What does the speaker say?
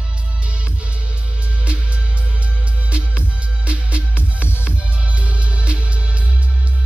(no speech)